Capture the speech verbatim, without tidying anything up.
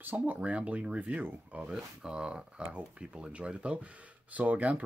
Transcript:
somewhat rambling review of it. Uh, I hope people enjoyed it, though. So again,